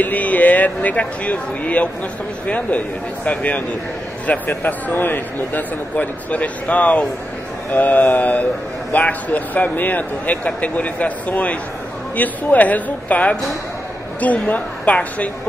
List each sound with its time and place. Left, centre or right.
0.0 s a man's voice: left